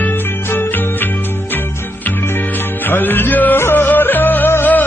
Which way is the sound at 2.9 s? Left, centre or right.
Left.